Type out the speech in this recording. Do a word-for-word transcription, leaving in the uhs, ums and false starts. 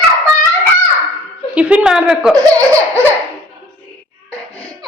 Tiffin ಮಾಡಬೇಕು.